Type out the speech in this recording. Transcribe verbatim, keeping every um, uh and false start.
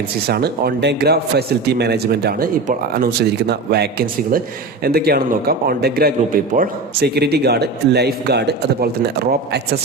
Vacancies ആണ്. ഓണ്ടെഗ്ര facility management ആണ് ഇപ്പോൾ അനൗൺസ് ചെയ്തിരിക്കുന്ന വാക്കൻസികൾ. എന്തൊക്കെയാണെന്ന് നോക്കാം. ഓണ്ടെഗ്ര ഗ്രൂപ്പ് ഇപ്പോൾ security guard, life guard, അതുപോലെ തന്നെ റോപ്പ് ആക്സസ്.